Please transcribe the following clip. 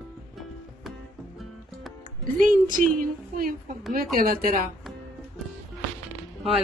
Lindinho, foi. Vê aqui a lateral. Olha.